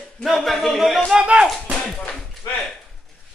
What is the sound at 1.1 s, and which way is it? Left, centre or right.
Speech, centre.